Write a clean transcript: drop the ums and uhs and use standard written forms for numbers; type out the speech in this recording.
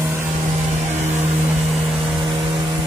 (no speech)